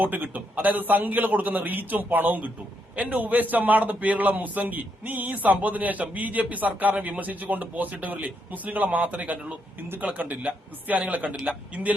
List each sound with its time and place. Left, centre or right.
0.0 s a man's voice: right